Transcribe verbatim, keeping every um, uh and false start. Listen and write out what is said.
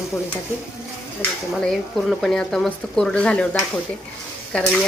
पोळीसाठी. आणि तुम्हाला हे पूर्णपणे आता मस्त कोरडं झाल्यावर दाखवते, कारण मी.